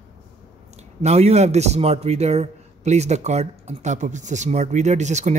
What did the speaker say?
Now you have this smart reader. Place the card on top of the smart reader. This is connected.